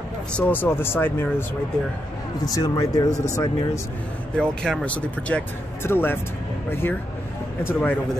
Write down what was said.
So also are the side mirrors right there. You can see them right there. Those are the side mirrors. They're all cameras, so they project to the left right here and to the right over there.